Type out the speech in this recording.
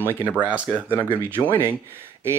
Lincoln, Nebraska that I'm going to be joining.